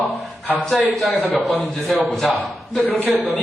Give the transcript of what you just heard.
각자의 입장에서 몇 번인지 세어보자. 근데 그렇게 했더니